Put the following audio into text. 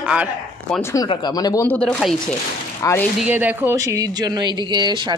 আর 55 টাকা, মানে বন্ধুদেরও খাইয়েছে। আর এইদিকে দেখো সিঁড়ির জন্য এইদিকে।